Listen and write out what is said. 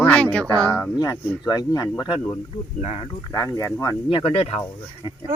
แม่งเจ้าของ เมียกินสวยเฮียนบ่ทันหลุนรุดหน้ารุดหลังแดนฮ้อนเมียก็ได้เฒ่า